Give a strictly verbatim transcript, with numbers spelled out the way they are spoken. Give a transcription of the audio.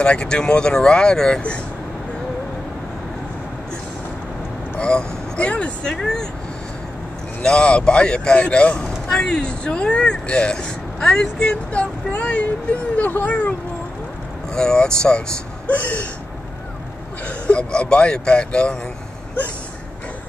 I could do more than a ride, or? No. Oh. Do you have a cigarette? No, I'll buy you a pack though. Are you sure? Yeah. I just can't stop crying. This is horrible. I know, that sucks. I'll, I'll buy you a pack though.